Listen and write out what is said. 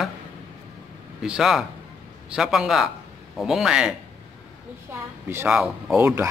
Bisa? Bisa apa enggak? Ngomong naik. Bisa. Bisa. Oh, udah.